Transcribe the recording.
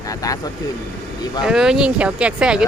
หน้าตาสดชื่นดีบ่ เออ ยิงแขวแกกแซ่อยู่